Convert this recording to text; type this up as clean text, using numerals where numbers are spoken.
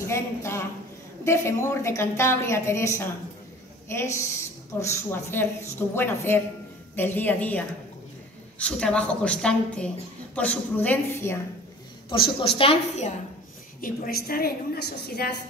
Presidenta de FEMUR de Cantabria, Teresa, es por su hacer, su buen hacer del día a día, su trabajo constante, por su prudencia, por su constancia y por estar en una sociedad.